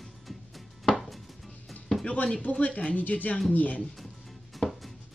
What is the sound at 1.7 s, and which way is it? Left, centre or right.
Music, centre.